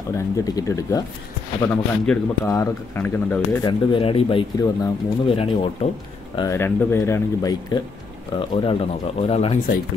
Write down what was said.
ഒരു 5 ടിക്കറ്റ് എടുക്കുക. അപ്പോൾ നമുക്ക് 5 എടുക്കുമ്പോൾ കാറൊക്കെ കാണിക്കുന്നുണ്ട് അവർ. 2 പേരാണ് ഈ ബൈക്കിൽ വന്നാൽ, 3 പേരാണെങ്കിൽ ഓട്ടോ, 2 പേരാണെങ്കിൽ ബൈക്ക്, ഒരാളുടെ നോക്കാം, ഒരാളാണെങ്കിൽ സൈക്കിൾ.